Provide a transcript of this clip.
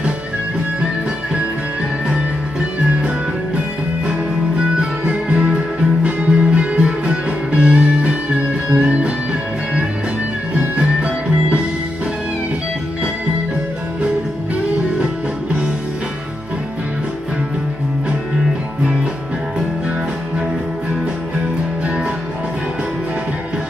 (no speech)